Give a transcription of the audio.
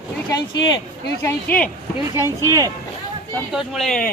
2380, 2380, 2380. Santosh Mule.